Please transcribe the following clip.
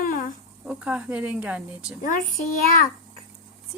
Mı? O kahverengi anneciğim. Yok, siyah.